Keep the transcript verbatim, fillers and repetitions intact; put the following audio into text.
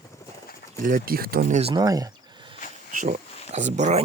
Для тих, хто не знає, що збирання.